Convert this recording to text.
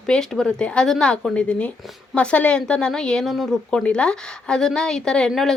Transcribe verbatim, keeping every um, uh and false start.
Paste ಬರುತ್ತೆ, ಅದನ್ನು ಹಾಕ್ಕೊಂಡಿದ್ದೀನಿ. ಮಸಾಲೆ ಅಂತ ನಾನು ಏನೂ ರುಬ್ಕೊಂಡಿಲ್ಲ. ಅದನ್ನು ಈ ಥರ ಎಣ್ಣೆ ಒಳಗೆ.